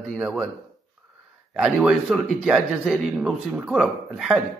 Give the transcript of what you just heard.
دينا والو. يعني ويصر الاتحاد الجزائري للموسم الكروي الحالي.